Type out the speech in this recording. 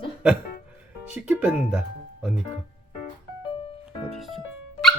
쉽게 뺏는다, 언니 거. 어디 있어?